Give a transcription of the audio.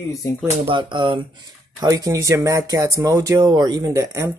Including about how you can use your Madcatz Mojo or even the M.